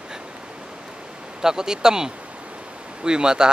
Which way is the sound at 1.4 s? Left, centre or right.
Right.